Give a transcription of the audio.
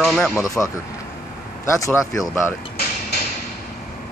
On that motherfucker. That's what I feel about it.